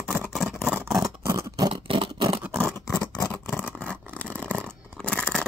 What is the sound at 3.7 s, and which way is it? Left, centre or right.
Toothbrush, centre.